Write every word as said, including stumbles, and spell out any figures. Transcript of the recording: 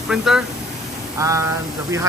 Printer, and we